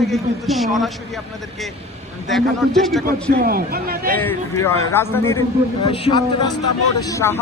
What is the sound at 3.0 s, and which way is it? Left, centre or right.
A man's voice, right.